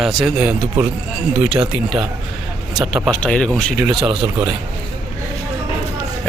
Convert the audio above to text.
আছে দুপুর 2টা, 3টা, 4টা, 5টা এরকম শিডিউলে চলাচল করে।